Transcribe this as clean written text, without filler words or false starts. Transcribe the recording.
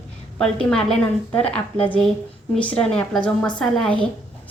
पलटी मारल्यानंतर आपलं जे मिश्रण आहे, आपला जो मसाला आहे.